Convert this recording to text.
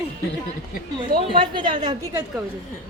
બહુ મસ્ત ચાલશે, હકીકત કહું છું.